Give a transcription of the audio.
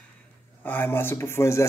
All right, my super friends, that's